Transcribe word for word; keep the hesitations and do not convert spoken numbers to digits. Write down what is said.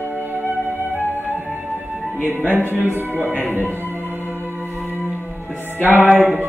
The adventures were ended. The sky became